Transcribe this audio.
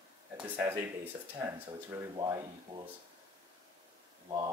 that this has a base of 10. So it's really y equals log.